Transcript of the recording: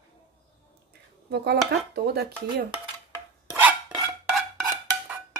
Vou colocar toda aqui, ó.